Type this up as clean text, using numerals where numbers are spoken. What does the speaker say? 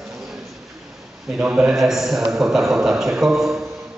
Mi nombre es JJ Chekhov.